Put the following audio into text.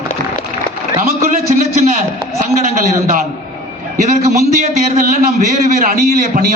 நமக்குள்ள சின்ன சின்ன சங்கடங்கள் இருந்தால், இதற்கு முந்தைய தேர்தலில் நாம் வேறு வேறு அணியிலே.